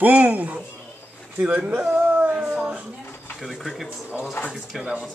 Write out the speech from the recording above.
Boom. He's like, no. Because the crickets, all those crickets killed that one.